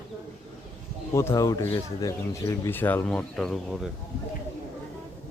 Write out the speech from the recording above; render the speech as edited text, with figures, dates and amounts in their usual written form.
কোথায় উঠে গেছে দেখেন সেই বিশাল মঠটার উপরে।